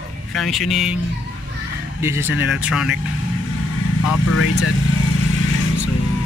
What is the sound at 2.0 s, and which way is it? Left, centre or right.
Speech, centre.